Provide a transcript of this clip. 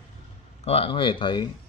Các bạn có thể thấy.